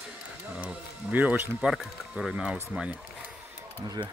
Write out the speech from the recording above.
Веревочный парк, который на Усмани. Уже.